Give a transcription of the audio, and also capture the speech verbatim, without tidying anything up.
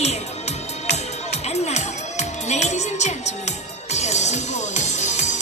Here. And now, ladies and gentlemen, girls and boys.